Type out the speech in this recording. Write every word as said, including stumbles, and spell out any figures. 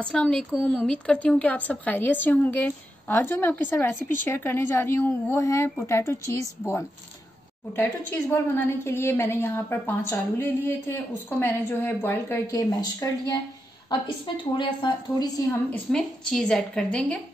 अस्सलाम वालेकुम। उम्मीद करती हूँ कि आप सब खैरियत से होंगे। आज जो मैं आपके साथ रेसिपी शेयर करने जा रही हूँ वो है potato cheese ball. Potato cheese ball बनाने के लिए मैंने यहाँ पर पांच आलू ले लिए थे, उसको मैंने जो है बॉईल करके मैश कर लिया है। अब इसमें थोड़ा सा थोड़ी सी हम इसमें चीज़ ऐड कर देंगे।